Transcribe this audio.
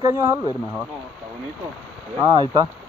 Pequeño es al mejor. No, está bonito. Ah, ahí está.